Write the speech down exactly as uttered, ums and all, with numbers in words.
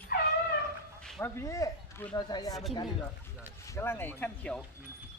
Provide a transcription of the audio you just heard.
มาพี่คุณเอาฉายาไปกันเหรอกำลังไอ้ขั้นเขียว